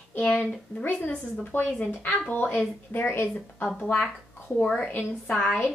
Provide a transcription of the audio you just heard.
And the reason this is the poisoned apple is there is a black core inside.